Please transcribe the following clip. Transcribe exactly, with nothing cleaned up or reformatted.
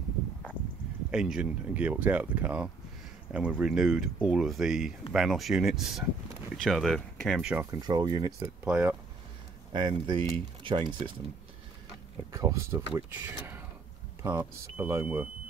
Engine and gearbox out of the car, and we've renewed all of the Vanos units, which are the camshaft control units that play up, and the chain system, the cost of which parts alone were